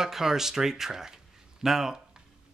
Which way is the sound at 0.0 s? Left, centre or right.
Centre.